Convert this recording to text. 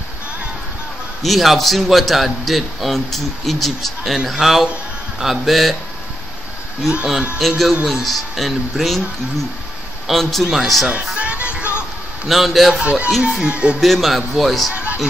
Ye have seen what I did unto Egypt, and how I bare you on eagle wings and bring you unto myself. Now therefore, if you obey my voice in